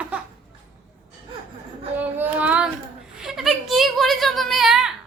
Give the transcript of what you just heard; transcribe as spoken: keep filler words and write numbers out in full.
ভগবান, এটা কি করেছো তুমি, হ্যাঁ?